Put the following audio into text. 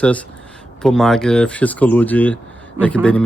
Pomaga wszystko ludzi, jakie byli.